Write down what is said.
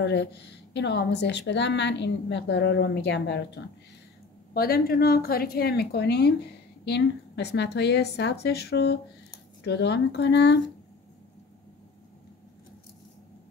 اینو آموزش بدم، من این مقدارا رو می‌گم براتون. بادمجون ها کاری که می‌کنیم، این قسمت های سبزش رو جدا می‌کنم.